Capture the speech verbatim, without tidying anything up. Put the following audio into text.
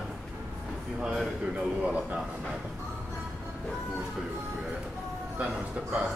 Ihan erityinen luola täynnä näitä muistojuttuja. Ja tänne on sitten päästy.